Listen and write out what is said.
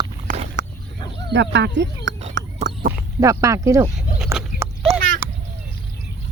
ดอกปากดิ ดอกปากดิลูก